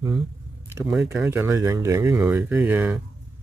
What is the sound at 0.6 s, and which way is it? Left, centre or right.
Speech, centre.